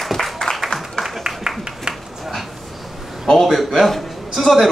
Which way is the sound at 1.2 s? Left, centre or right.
Right.